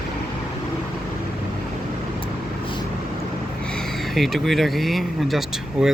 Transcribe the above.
এইটুকুই রাখি, জাস্ট।